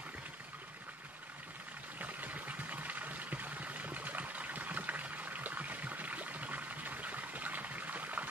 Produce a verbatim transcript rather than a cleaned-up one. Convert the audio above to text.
(no speech)